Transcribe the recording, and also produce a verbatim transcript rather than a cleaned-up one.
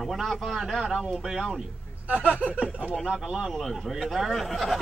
When I find out, I won't be on you. I'm gonna knock a lung loose. Are you there?